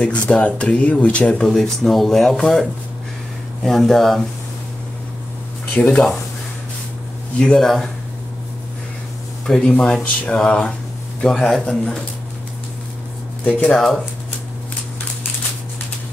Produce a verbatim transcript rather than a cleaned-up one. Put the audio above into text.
six point three, which I believe Snow Leopard. And um, here we go. You gotta pretty much uh, go ahead and take it out.